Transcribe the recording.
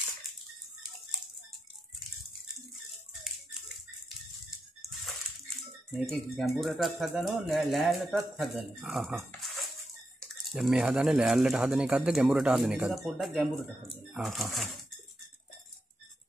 මේක ගැඹුරටත් හදනවා, ලෑල්ලටත් හදනවා. ආහා. දැන් මේ හදන්නේ ලෑල්ලට හදන එකක්ද ගැඹුරට හදන එකක්ද? පොඩ්ඩක් ගැඹුරට හදනවා. ආහා.